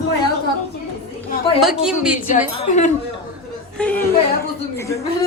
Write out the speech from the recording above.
Bayağı tatlı. Bayağı Bakayım bir içine. Bayağı bozulmayacak.